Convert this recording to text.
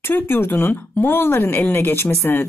Türk yurdunun Moğolların eline geçmesine